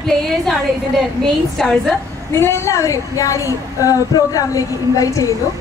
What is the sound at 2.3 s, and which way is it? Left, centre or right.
A woman's voice, left.